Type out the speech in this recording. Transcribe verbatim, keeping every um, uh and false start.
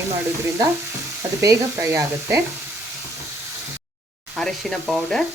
ಮಾಡೋದ್ರಿಂದ ಅದು ಬೇಗ ಫ್ರೈ ಆಗುತ್ತೆ. ಅರಶಿನ ಪೌಡರ್.